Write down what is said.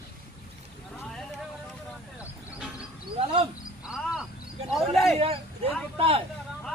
हाँ। और रेंज कितना है?